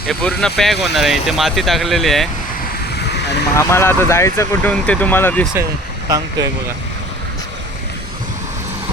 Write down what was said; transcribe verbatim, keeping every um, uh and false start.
हे पूर्ण पॅक होणार आहे. इथे माती टाकलेली आहे आणि मग आम्हाला आता जायचं कुठून ते तुम्हाला दिसेल, सांगतोय बघा.